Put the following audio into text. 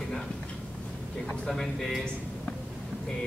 Que justamente es.